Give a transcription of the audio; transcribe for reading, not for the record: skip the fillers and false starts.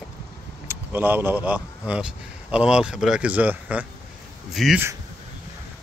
Voilà, voilà, voilà. Allemaal gebruiken ze, hè, vuur.